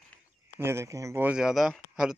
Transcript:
ये देखें बहुत ज़्यादा हर।